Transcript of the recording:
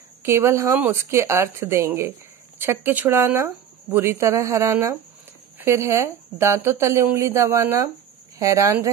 केवल हम उसके अर्थ देंगे। छक्के छुड़ाना, बुरी तरह हराना। फिर है दांतों तले उंगली दबाना, हैरान।